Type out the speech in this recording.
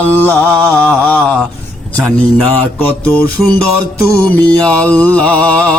আল্লাহ, জানি না কত সুন্দর তুমি আল্লাহ।